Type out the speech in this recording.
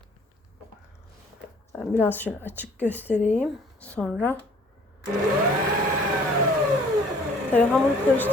Ben biraz şöyle açık göstereyim. Sonra tabii hamuru karıştırdım.